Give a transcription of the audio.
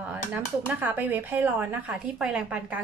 น้ำซุปนะคะ ไปเวฟให้ร้อนนะคะ ที่ไฟแรงปานกลาง